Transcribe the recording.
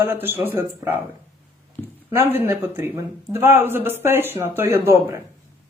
Ж розгляд справи. Нам він не потрібен. Два забезпечено, то є добре.